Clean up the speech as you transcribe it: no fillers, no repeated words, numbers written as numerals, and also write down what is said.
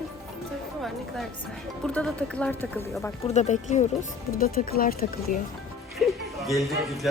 Fotoğrafı var, ne kadar güzel. Burada da takılar takılıyor. Bak burada bekliyoruz. Burada takılar takılıyor. Geldik.